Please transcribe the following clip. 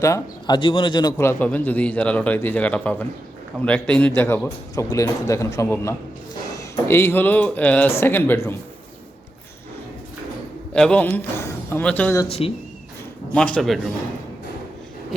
আজীবনের জন্য খোলা পাবেন যদি যারা লটারিতে এই জায়গাটা পাবেন। আমরা একটা ইউনিট দেখাবো, সবগুলো ইউনিট তো দেখানো সম্ভব না। এই হলো সেকেন্ড বেডরুম এবং আমরা চলে যাচ্ছি মাস্টার বেডরুমে।